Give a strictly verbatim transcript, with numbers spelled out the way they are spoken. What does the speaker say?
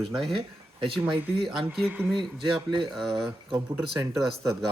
योजना आहे. याची माहिती आणखी एक, तुम्ही जे आपले कम्प्युटर सेंटर असतात.